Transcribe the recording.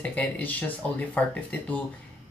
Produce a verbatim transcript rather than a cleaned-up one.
Again, it's just only four fifty-two.